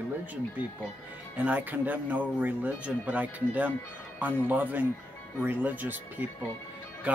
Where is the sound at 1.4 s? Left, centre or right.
Right.